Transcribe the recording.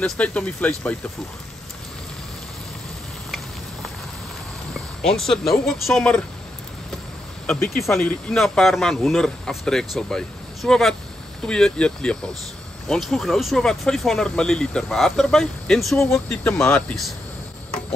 Dis tyd om die vleis by te voeg. Ons sit nou ook sommer 'n bietjie van hierdie Ina Paarman hoender aftreksel by. So wat 2 eetlepels. Ons voeg nou so wat 500 ml water by en so ook die tomaties.